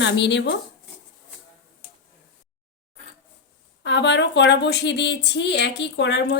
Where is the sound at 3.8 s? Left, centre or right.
Left.